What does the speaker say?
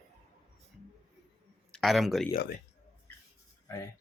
આરામ કરીએ હવે.